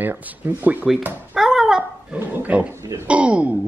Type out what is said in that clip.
Ants. Quick, quick. Oh, okay. Oh. Ooh.